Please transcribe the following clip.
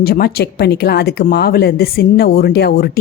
கொஞ்சமாக செக் பண்ணிக்கலாம். அதுக்கு மாவுலேருந்து சின்ன உருண்டையாக உருட்டி.